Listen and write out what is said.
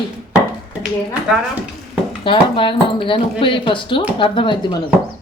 కారం. కారం బాగానే ఉంది కానీ ఉప్పు వేయి ఫస్ట్, అర్థమైద్ది మనకు.